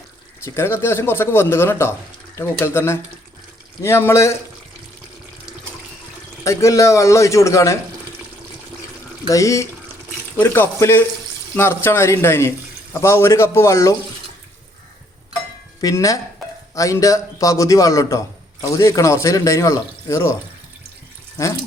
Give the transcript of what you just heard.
ചിക്കനൊക്കെ അത്യാവശ്യം കുറച്ചൊക്കെ വെന്തുക്കണം കേട്ടോ, ഒറ്റ കുക്കറിൽ തന്നെ. ഇനി നമ്മൾ അതിക്കുള്ള വെള്ളം ഒഴിച്ച് കൊടുക്കുകയാണ്. ദാ ഈ ഒരു കപ്പിൽ നിറച്ചാണ് അരി ഉണ്ടായിനി. അപ്പോൾ ആ ഒരു കപ്പ് വെള്ളവും പിന്നെ അതിന്റെ പകുതി വെള്ളം കേട്ടോ. പകുതി വെക്കണം, കുറച്ചതിലുണ്ടായിനി വെള്ളം ഏറുമോ?